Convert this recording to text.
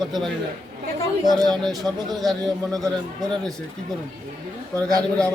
করতে পারি না। পরে অনেক শরবতের গাড়িও মনে করেন পড়ে রয়েছে, কী করুন? পরে গাড়িগুলো।